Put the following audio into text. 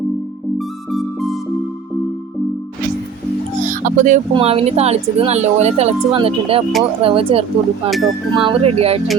അപ്പോൾ ഇത് ഉപ്പുമാവിന് താളിച്ചത് നല്ലപോലെ തിളച്ച് വന്നിട്ടുണ്ട്. അപ്പോൾ റവ ചേർത്ത് കൊടുക്കാം കേട്ടോ. ഉപ്പുമാവ് റെഡി ആയിട്ടുണ്ട്.